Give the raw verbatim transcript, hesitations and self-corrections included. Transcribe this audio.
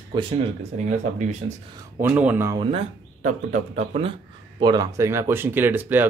Question இருக்குது, சரிங்களா? Subdivisions ஒன்று ஒன்றா ஒன்று டப்பு டப்பு டப்புன்னு போடலாம், சரிங்களா? கொஷின் கீழே டிஸ்பிளே.